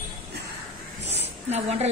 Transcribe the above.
நான் 1.5.